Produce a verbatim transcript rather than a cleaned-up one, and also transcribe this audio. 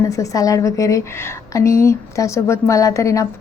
असं सॅलड वगैरे आणि त्यासोबत मला तरी ना.